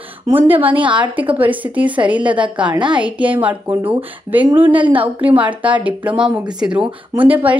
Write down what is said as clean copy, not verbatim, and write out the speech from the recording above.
ಮುಂದೆ ಮನೆಯ ಆರ್ಥಿಕ ಪರಿಸ್ಥಿತಿ ಸರಿಯಿಲ್ಲದ ಕಾರಣ ITI ಮಾಡಿಕೊಂಡು ಬೆಂಗಳೂರಿನಲ್ಲಿ ನೌಕರಿ ಮಾಡ್ತಾ ಡಿಪ್ಲೊಮಾ ಮುಗಿಸಿದ್ರು. ಮುಂದೆ.